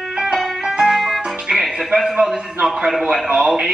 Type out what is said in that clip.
Okay, so first of all, this is not credible at all.